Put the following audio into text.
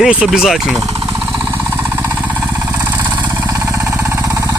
Брус обов'язково.